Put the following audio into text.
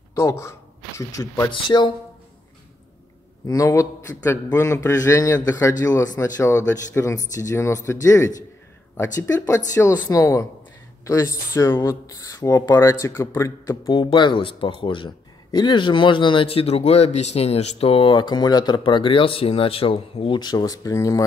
Ток чуть-чуть подсел, но вот как бы напряжение доходило сначала до 14,99, а теперь подсело снова. То есть вот у аппаратика прыть-то поубавилась, похоже. Или же можно найти другое объяснение, что аккумулятор прогрелся и начал лучше воспринимать.